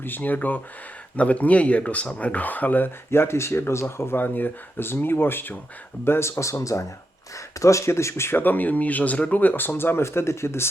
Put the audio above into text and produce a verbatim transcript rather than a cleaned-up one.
Bliźniego, nawet nie jego samego, ale jakieś jego zachowanie z miłością, bez osądzania. Ktoś kiedyś uświadomił mi, że z reguły osądzamy wtedy, kiedy